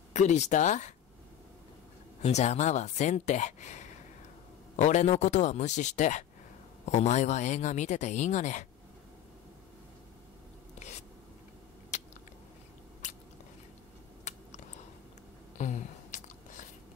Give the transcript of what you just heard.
っくりした？邪魔はせんて。俺のことは無視して、お前は映画見てていいがね。うん。